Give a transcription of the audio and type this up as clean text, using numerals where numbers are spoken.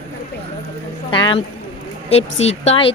ตาม FC ต้อย